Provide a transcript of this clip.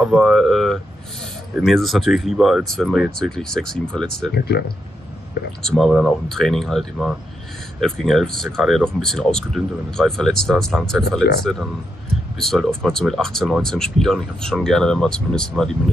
Aber mir ist es natürlich lieber, als wenn wir jetzt wirklich 6, 7 Verletzte hätten. Ja, klar. Ja. Zumal wir dann auch im Training halt immer 11 gegen 11 ist ja gerade ja doch ein bisschen ausgedünnt. Und wenn du 3 Verletzte hast, Langzeitverletzte, dann bist du halt oftmals so mit 18, 19 Spielern. Ich habe es schon gerne, wenn wir zumindest immer die